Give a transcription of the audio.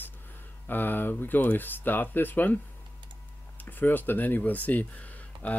We're going to start this one first, and then you will see.